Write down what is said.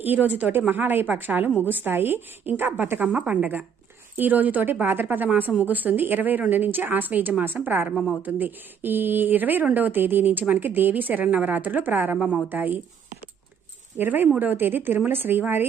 ఈ రోజుతోటి మహాలయ పక్షాలు ముగుస్తాయి. ఇంకా బతుకమ్మ పండగ ఈ రోజుతోటి భాద్రపద మాసం ముగుస్తుంది. 22 నుంచి ఆశ్వయుజ మాసం ప్రారంభమవుతుంది. ఈ 22వ తేదీ నుంచి మనకి దేవి శరన్నవరాత్రులు ప్రారంభమవుతాయి. 23వ తేదీ తిరుమల శ్రీవారి